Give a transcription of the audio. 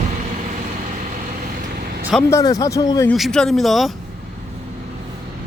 3단에 4560짜리입니다.